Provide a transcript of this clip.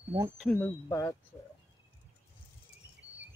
Want to move by itself.